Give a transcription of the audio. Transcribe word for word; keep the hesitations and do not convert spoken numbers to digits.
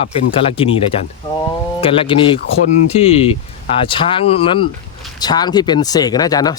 เป็นกาลกินีนะอาจารย์ อ๋อ กาลกินีคนที่อ่าช้างนั้นช้างที่เป็นเสกนะอาจารย์เนาะ